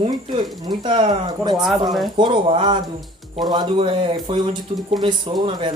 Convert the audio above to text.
Muita Coroado, né? Coroado. Coroado foi onde tudo começou, na verdade.